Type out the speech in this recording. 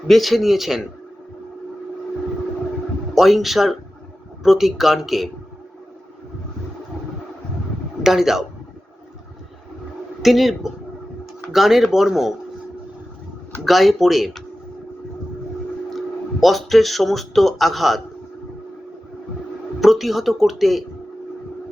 বেছে নিয়েছেন অহিংসার প্রতীক গানকে। দাঁড়িয়ে দাও। তিনি গানের বর্ম গায়ে পড়ে অস্ত্রের সমস্ত আঘাত প্রতিহত করতে।